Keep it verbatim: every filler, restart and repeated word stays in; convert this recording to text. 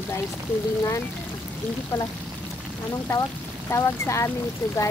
Guys, tulingan. Hindi pala. Anong tawag? Tawag sa amin ito, guys.